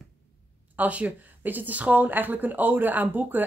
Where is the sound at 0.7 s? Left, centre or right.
Right.